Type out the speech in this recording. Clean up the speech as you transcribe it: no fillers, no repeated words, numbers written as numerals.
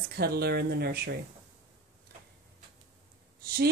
Cuddler in the nursery. She